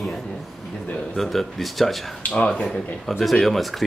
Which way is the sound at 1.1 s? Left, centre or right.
Centre.